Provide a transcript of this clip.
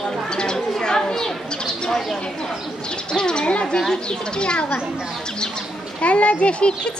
Hello जेसी।